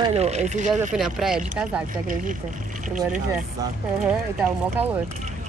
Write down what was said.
Mano, esses dias eu fui na praia de casaco, você acredita? Pro Guarujá. Casaco. Aham, e tava mó calor.